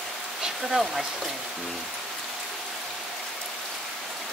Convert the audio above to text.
깨끗하고 맛있어요.